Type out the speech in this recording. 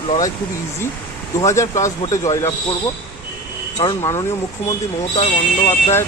লড়াই খুব easy, 2000 plus ভোটে জয়লাভ করব। কারণ মাননীয় মুখ্যমন্ত্রী মমতা বন্দ্যোপাধ্যায়ের।